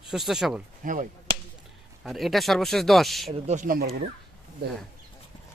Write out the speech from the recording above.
সুস্থ সবল। হ্যাঁ ভাই। আর এটা সর্বশেষ 10। এটা 10 নম্বর গরু। দেখেন।